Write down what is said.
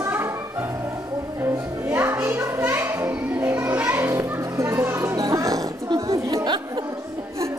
Ja, ben je nog klein? Ben je nog klein?